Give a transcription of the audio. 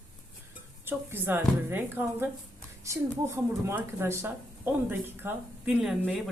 Çok güzel bir renk aldı. Şimdi bu hamurumu arkadaşlar 10 dakika dinlenmeye